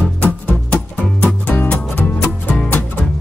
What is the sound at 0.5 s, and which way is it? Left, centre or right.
Music, left.